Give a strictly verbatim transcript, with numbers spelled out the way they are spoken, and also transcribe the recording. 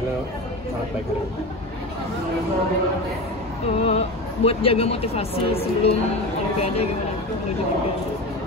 Sangat baik hari ini. Uh, buat jaga motivasi sebelum Olimpiade gimana menuju Olimpiade?